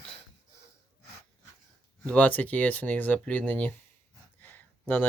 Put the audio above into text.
20 яєць у них запліднені. На.